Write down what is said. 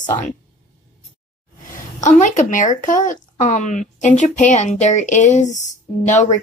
Unlike America, in Japan, there is no